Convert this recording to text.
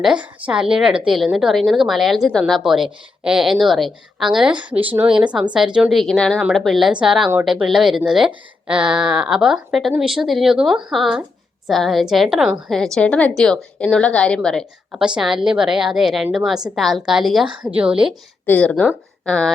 ശാലിനിയുടെ അടുത്ത് ചെല്ലും. എന്നിട്ട് പറയും, നിനക്ക് മലയാളത്തിൽ തന്നാൽ പോരെ എന്ന് പറയും. അങ്ങനെ വിഷ്ണു ഇങ്ങനെ സംസാരിച്ചുകൊണ്ടിരിക്കുന്നതാണ് നമ്മുടെ പിള്ളേർ സാർ അങ്ങോട്ടേ പിള്ള വരുന്നത്. അപ്പോൾ പെട്ടെന്ന് വിഷ്ണു തിരിഞ്ഞു നോക്കുമ്പോൾ, ആ ചേട്ടനോ, ചേട്ടനെത്തിയോ എന്നുള്ള കാര്യം പറയും. അപ്പോൾ ശാലിനി പറയും, അതെ 2 മാസം താൽക്കാലിക ജോലി തീർന്നു.